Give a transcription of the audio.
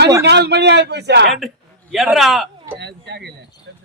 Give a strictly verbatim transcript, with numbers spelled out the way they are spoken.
மணி நாலு மணி ஆகி போச்சா? எட்ரா.